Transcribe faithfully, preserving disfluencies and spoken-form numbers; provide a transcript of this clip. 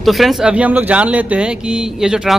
तो फ्रेंड्स अभी हम लोग जान लेते हैं कि ये जो ट्रांस।